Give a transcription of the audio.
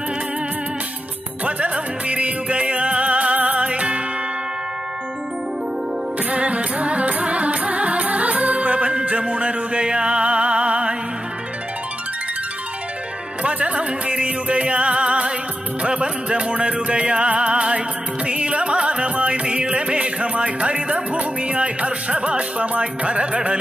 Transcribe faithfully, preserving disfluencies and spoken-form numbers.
വചനം വിരിയുകയായി. പ്രപഞ്ചമുണരുകയായി, വചനം വിരിയുകയായി, പ്രപഞ്ചമുണരുകയായി, നീലമാനമായി നീളമേഘമായി ഹരിതഭൂമിയായി ഹർഷബാഷ്പമായി കരകടൽ.